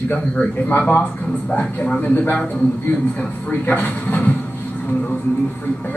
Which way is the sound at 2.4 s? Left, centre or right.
Left.